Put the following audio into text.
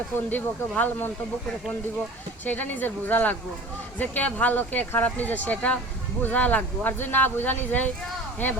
Phone দিব, কেউ ভালো মন্তব্য করে ফোন দিব, সেটা নিজের বোঝা লাগবো যে কে ভালো কে খারাপ, নিজের সেটা বোঝা লাগবো। আর যদি না বোঝা নিজে হ্যাঁ।